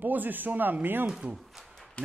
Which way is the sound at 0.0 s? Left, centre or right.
Right.